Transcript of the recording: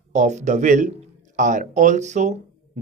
of the will are also